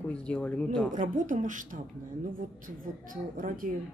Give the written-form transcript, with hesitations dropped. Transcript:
Сделали, ну, да. Работа масштабная. Ну вот ради.